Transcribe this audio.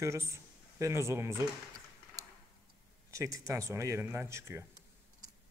Ve nozulumuzu çektikten sonra yerinden çıkıyor.